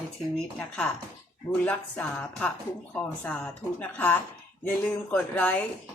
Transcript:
ชีวิตนะคะ บุญรักษาพระคุ้มครองสาธุนะคะ อย่าลืมกดไลค์